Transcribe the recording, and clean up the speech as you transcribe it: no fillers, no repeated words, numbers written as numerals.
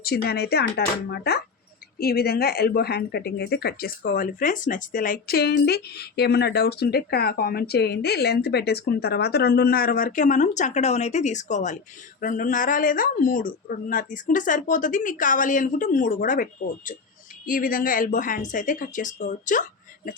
వచ్చింది అని అయితే అంటారనమాట. ఈ విధంగా elbow hand cutting అయితే కట్ చేసుకోవాలి ఫ్రెండ్స్. నచ్చితే లైక్ చేయండి, ఏమైనా డౌట్స్ ఉంటే కామెంట్ చేయండి. లెంత్ పెట్టేసుకున్న తర్వాత 2.5 వరకే మనం చంక డౌన్ అయితే తీసుకోవాలి. 2.5 లేదా 3, 2.5 తీసుకుంటే సరిపోతుంది. మీకు కావాలి అనుకుంటే 3 కూడా పెట్టుకోవచ్చు. ఈ విధంగా ఎల్బో హ్యాండ్స్ అయితే కట్ చేసుకోవచ్చు.